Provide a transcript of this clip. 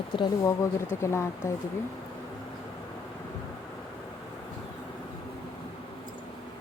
ಹತ್ತಿರಲ್ಲಿ ಹೋಗೋಗಿರೋದಕ್ಕೆಲ್ಲ ಹಾಕ್ತಾಯಿದ್ದೀವಿ.